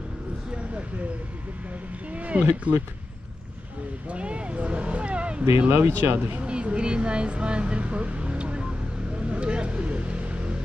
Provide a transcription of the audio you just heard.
Look, look. They love each other. His green eyes wonderful.